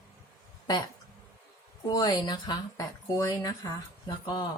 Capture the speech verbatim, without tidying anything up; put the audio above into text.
แปะ กล้วยนะคะ แปะกล้วยนะคะ แล้วก็